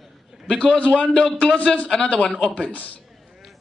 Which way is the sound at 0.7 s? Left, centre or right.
Left.